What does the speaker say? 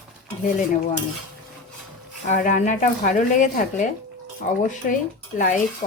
ঢেলে নেব আমি। আর রান্নাটা ভালো লেগে থাকলে অবশ্যই লাইক।